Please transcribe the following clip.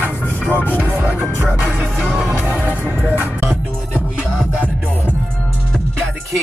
The struggle is like I'm trapped in the slum. Do it, then we all gotta do it. Got the key.